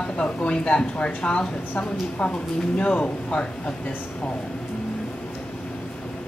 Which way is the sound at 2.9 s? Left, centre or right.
Left.